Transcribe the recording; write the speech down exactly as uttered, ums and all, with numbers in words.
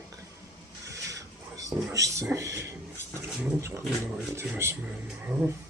Ось наш цей інструмент. Давайте візьмемо його.